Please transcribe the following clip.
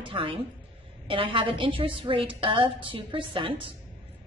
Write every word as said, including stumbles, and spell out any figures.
Time, and I have an interest rate of two percent.